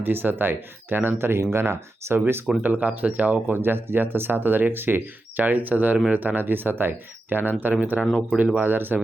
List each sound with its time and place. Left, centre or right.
0.0 s speech: right
2.6 s speech: right
3.5 s speech: right